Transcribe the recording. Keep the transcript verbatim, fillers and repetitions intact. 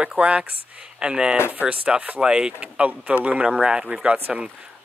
Quick Wax, and then for stuff like uh, the aluminum rad, we've got some